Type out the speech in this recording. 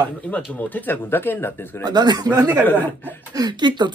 今ちょっともう哲也君だけになってるんですけどね。なんでか言うたら、きっと。